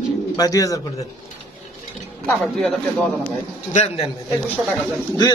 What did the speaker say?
ভাই 2000 করে দেন। না ভাই, 2000 টাকা দেওয়া যায় না ভাই। দেন দেন ভাই। 2100 টাকা দেন।